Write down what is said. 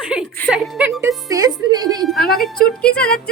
এক্সাইটমেন্টের শেষ নেই। আমাকে চুটকি চালাচ্ছে।